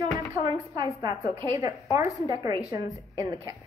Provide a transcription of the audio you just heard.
Don't have coloring supplies, that's okay. There are some decorations in the kit.